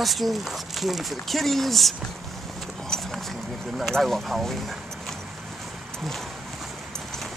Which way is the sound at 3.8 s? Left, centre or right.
Centre.